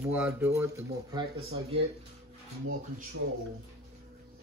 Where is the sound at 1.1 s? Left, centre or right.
Centre.